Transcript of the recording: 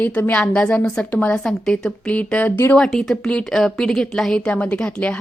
इथं मी अंदाजानुसार तुम्हाला सांगते, तर 1.5 वाटी इथं पीठ घेतलं आहे. त्यामध्ये घातले.